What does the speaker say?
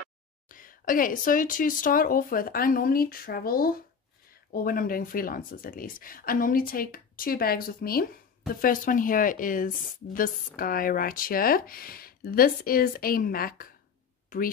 Okay, so to start off with, I normally travel, or when I'm doing freelancers at least, I normally take two bags with me. The first one here is this guy right here. This is a MAC.